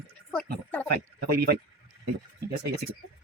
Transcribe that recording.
4 5 FIV 5 SIX 6.